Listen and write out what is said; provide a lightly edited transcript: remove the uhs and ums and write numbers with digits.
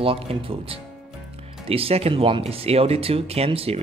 Analog input. The second one is LD2 CAN series.